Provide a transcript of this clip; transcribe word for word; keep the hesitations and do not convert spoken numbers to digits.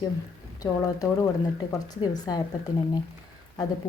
ചോളത്തോട് കൊടുന്നിട്ട് കുറച്ച് ദിവസമായപ്പത്തിന് തന്നെ അത്.